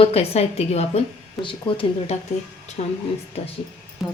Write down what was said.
काही साहित्य घेऊ आपण. थोडीशी कोथिंबीर टाकते छान मस्त अशी.